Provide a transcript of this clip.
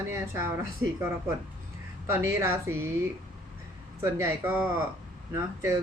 เนี่ยชาวราศีกรกฎ ตอนนี้ราศี ส่วนใหญ่ก็เนาะเจอ